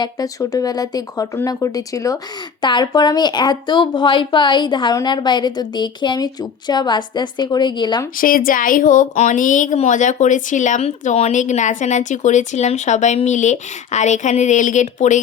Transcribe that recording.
একটা ছোটোবেলাতে ঘটনা ঘটেছিল, তারপর আমি এত ভয় পাই ধারণার বাইরে। তো দেখে আমি চুপচাপ আস্তে আস্তে করে গেলাম। সে যাই হোক, অনেক মজা করেছিলাম, তো অনেক নাচানাচি করেছিলাম সবাই মিলে। আর এখানে রেলগেট পড়ে।